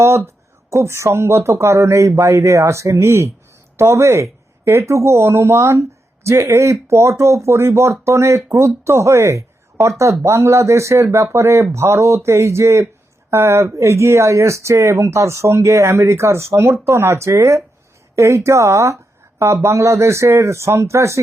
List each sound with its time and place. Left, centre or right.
0.7 s speech: right